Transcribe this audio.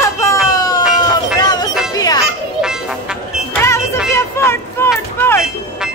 Bravo! Bravo Sofia! Bravo Sofia, fort, fort, fort!